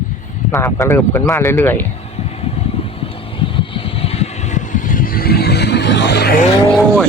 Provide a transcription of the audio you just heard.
น้ำก็เริ่มขึ้นมาเรื่อยๆ โอ้ย